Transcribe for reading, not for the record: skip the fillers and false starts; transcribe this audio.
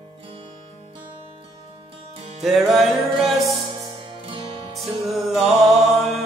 There I rest till the Lord.